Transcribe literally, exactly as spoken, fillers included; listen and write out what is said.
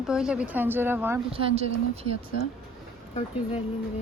Böyle bir tencere var. Bu tencerenin fiyatı dört yüz elli lira.